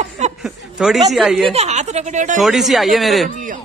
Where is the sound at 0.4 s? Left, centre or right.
Centre.